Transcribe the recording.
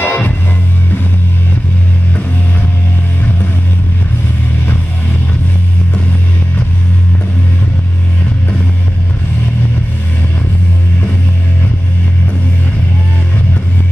(no speech)